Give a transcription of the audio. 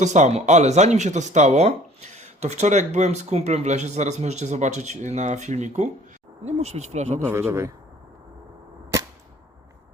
To samo, ale zanim się to stało, to wczoraj, jak byłem z kumplem w lesie, zaraz możecie zobaczyć na filmiku. Nie musi być flasza. No dawaj, dawaj.